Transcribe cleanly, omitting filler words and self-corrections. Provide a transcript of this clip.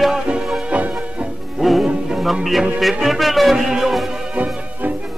Un ambiente de velorio.